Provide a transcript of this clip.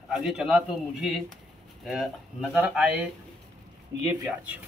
आगे चला तो मुझे नज़र आए ये प्याज।